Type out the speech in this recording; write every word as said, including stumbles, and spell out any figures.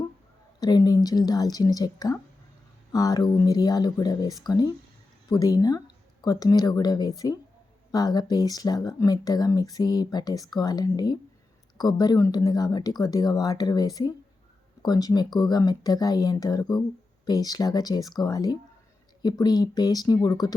రెండు ఇంచులు దాల్చిన చెక్క, ఆరు మిరియాలు కూడా వేసుకొని, పుదీనా, కొత్తిమీర కూడా వేసి బాగా పేస్ట్ లాగా మెత్తగా మిక్సీ పట్టేసుకోవాలండి. కొబ్బరి ఉంటుంది కాబట్టి కొద్దిగా వాటర్ వేసి కొంచెం ఎక్కువగా మెత్తగా అయ్యేంత వరకు పేస్ట్ లాగా చేసుకోవాలి. ఇప్పుడు ఈ పేస్ట్ని ఉడుకుతూ.